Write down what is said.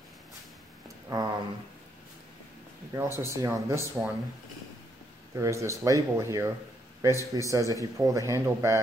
You can also see on this one, there is this label here. Basically says if you pull the handle back,